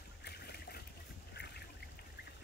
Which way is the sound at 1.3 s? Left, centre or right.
Left.